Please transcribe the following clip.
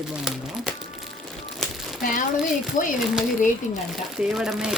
బాగుందా? తేవడమే ఎక్కువ, ఈమెకి మళ్ళీ రేటింగ్ అంట. తేవడమే.